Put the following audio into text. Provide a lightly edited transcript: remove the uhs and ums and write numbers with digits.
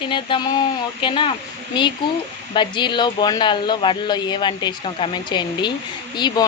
తినేద్దాము, ఓకేనా? మీకు బజ్జీల్లో, బోండాల్లో, వడల్లో ఏవంటే ఇష్టం కమెంట్ చేయండి. ఈ.